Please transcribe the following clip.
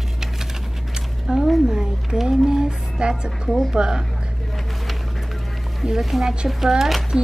Oh my goodness, that's a cool book. You looking at your book?